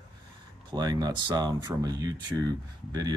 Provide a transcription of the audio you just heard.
Playing that sound from a YouTube video.